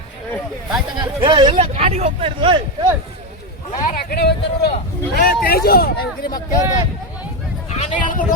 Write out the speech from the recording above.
ಎಲ್ಲ ಕಾಡಿಗೆ ಹೋಗ್ತಾ ಇರೋದು. ತೇಜು. ಆನೆ.